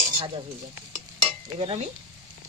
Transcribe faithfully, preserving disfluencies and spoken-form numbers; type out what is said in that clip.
ভাজা হয়ে গেছে। এবার আমি।